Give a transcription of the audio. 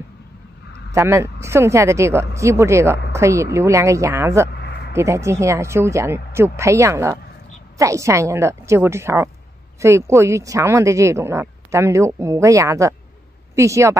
咱们剩下的这个基部这个可以留两个芽子，给它进行一下修剪，就培养了再下沿的结果枝条。所以过于强旺的这种呢，咱们留5个芽子，必须要把。